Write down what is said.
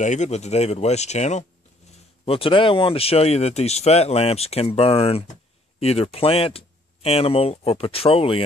David with the David West Channel. Well, today I wanted to show you that these fat lamps can burn either plant, animal, or petroleum.